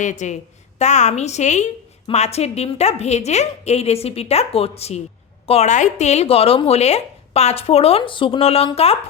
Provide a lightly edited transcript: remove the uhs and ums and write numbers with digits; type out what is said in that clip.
হয়েছে। তা আমি সেই মাছের ডিমটা ভেজে এই রেসিপিটা করছি। কড়াই তেল গরম হলে 5 ফোড়ন শুকনো লঙ্কা।